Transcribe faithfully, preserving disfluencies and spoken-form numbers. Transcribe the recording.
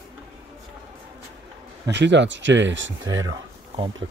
Un šitāds četrdesmit eiro komplekts.